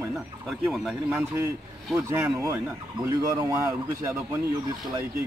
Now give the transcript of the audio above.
होइन। तर के भन्दाखेरि मान्छेको ज्यान हो होइन। भोलि गएर उहाँ रूपेश यादव पनि यो देशको लागि केही।